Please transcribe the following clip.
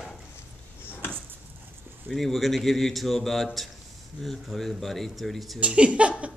We're going to give you till about, probably about 8:32.